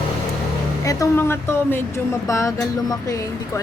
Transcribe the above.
Etong mga to, medyo mabagal lumaki. Hindi ko